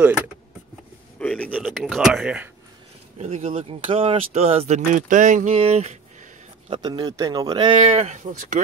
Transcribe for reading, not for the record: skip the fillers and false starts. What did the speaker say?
Really good looking car here. Really good looking car. Still has the new thing here. Got the new thing over there. Looks great.